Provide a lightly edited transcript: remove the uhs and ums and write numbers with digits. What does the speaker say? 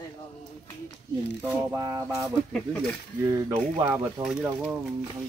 Nhìn to ba bịch thì cứ dục đủ ba bịch thôi chứ đâu có.